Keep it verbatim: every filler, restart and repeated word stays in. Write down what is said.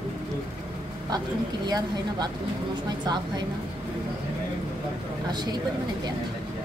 Bathroom clear হয় না, বাথরুমে কোনো সময় চাপ হয় না, আর সেই পরিমাণে ব্যথা।